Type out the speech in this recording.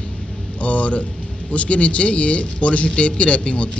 और उसके नीचे ये पॉलिसी टेप की रैपिंग होती है।